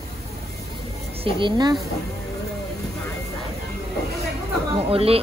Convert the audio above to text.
Sige na. Muuli.